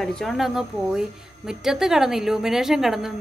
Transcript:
അടിച്ചോണ്ടങ്ങ് പോയി. മുറ്റത്ത് കിടന്ന് ഇലൂമിനേഷൻ കിടന്ന്.